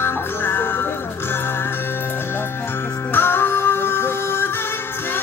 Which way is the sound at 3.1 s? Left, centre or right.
Left.